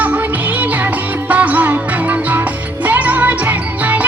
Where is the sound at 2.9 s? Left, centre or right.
Right.